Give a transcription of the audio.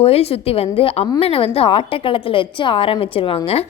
கோயில் சுற்றி வந்து அம்மனை வந்து ஆட்டக்களத்தில் வச்சு ஆரம்பிச்சிருவாங்க.